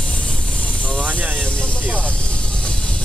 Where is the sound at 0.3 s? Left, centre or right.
Left.